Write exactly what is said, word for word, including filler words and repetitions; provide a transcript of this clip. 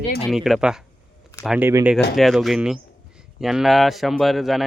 आणि इकडं पहा, भांडे बिंडे घासले या दोघींनी. यांना शंभर जणांनी.